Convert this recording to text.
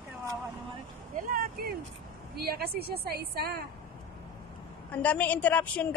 Kawawa naman. Yala, akin. Hiya kasi siya sa isa. Ang daming interruption.